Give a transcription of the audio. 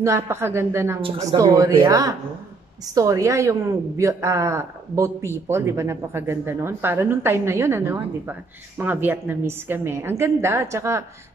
Napakaganda ng Tsaka ang dami mong storya. pera, no? Storya yung Boat People, 'di ba? Napakaganda noon. Para nung time na 'yon, ano, 'di ba? Mga Vietnamese kami. Ang ganda, tsaka